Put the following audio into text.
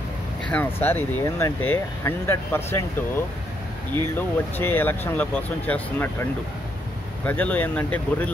Sir, ఇది ఏంటంటే 100% వీళ్ళు వచ్చే ఎలక్షన్ల కోసం చేస్తున్న ట్రెండు. ప్రజలు ఏంటంటే గొర్రెలు.